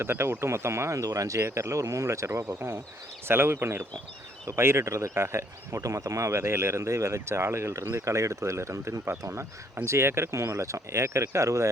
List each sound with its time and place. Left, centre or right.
0.0 s speech: right
3.2 s speech: right